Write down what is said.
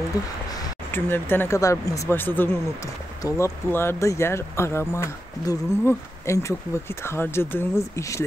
Oldu. Cümle bitene kadar nasıl başladığımı unuttum. Dolaplarda yer arama durumu en çok vakit harcadığımız işler.